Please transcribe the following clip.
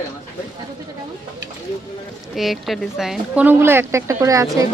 এই একটা ডিজাইন, কোনোগুলো একটা একটা করে আছে।